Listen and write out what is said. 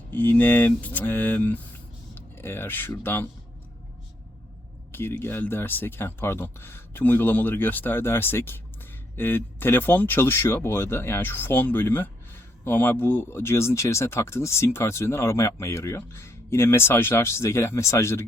Yine eğer şuradan geri gel dersek, heh, pardon, tüm uygulamaları göster dersek telefon çalışıyor bu arada. Yani şu phone bölümü normal bu cihazın içerisine taktığınız sim kart üzerinden arama yapmaya yarıyor. Yine mesajlar, size gelen mesajları.